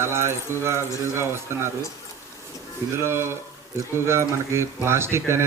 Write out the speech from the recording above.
చాలా ఎక్కువగా విరివిగా వస్తున్నారు. ఇందులో ఎక్కువగా మనకి ప్లాస్టిక్ అనేది.